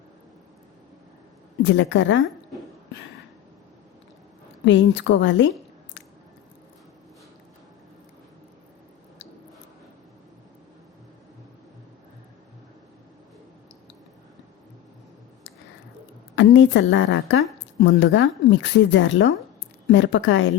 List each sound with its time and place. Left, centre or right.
1.6 s speech: left
4.6 s speech: left
16.3 s a woman's voice: left